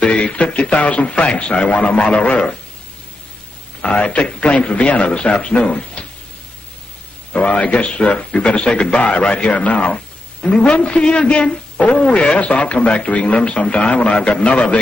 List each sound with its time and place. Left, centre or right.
0.0 s a man's voice: left
3.8 s a man's voice: left
7.3 s a man's voice: left